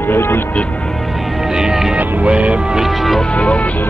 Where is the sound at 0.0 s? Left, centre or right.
Left.